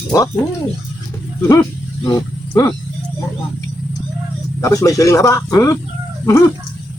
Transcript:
Oh. Tapos may siling haba.